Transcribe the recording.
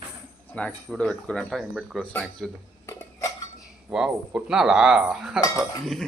Snacks కూడా పెట్టుకురంట. ఏం పెట్టుకోరు స్నాక్స్ చూద్దాం. వావ్, పుట్నాలా?